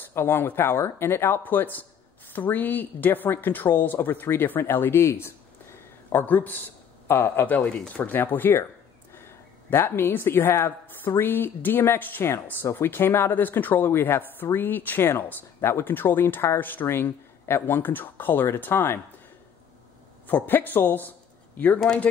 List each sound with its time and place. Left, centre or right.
0.1 s speech: left
6.2 s a man's voice: left
20.2 s speech: left
21.7 s speech: centre